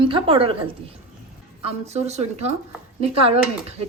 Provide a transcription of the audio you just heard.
सुंठ powder घालते, आमचूर, सुंठ आणि काळं मीठ. हे.